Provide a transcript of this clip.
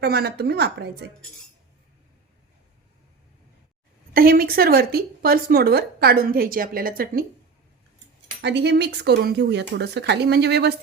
प्रमाणात तुम्ही वापरायचं आहे. तर हे मिक्सरवरती पल्स मोडवर काढून घ्यायची आपल्याला चटणी. आधी हे मिक्स करून घेऊया थोडंसं खाली, म्हणजे व्यवस्थित.